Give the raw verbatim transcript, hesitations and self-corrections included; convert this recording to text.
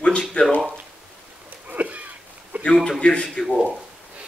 원칙대로 영업 정지를 시키고.